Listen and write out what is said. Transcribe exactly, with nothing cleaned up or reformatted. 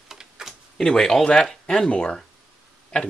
Anyway, all that and more at